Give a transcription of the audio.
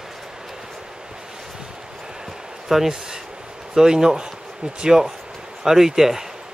谷沿いの道を歩いて。